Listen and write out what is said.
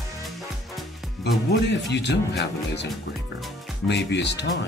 But what if you don't have a laser engraver? Maybe it's time.